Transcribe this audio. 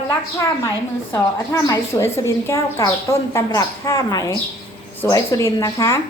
รักผ้าไหมมือสองผ้าไหมสวยสุรินทร์เจ้าเก่าต้นตำรับผ้าไหม สวยสุรินทร์นะคะ